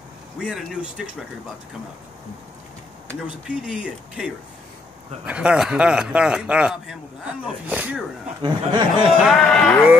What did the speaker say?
We had a new Styx record about to come out. And there was a PD at K-Earth. His name was Bob Hamilton. I don't know if he's here or not.